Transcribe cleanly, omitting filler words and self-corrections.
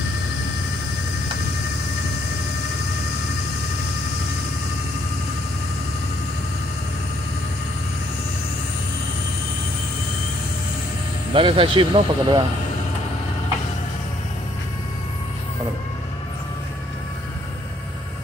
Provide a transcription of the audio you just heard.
Dale ese shift, ¿no? Para que lo vean. Vámonos.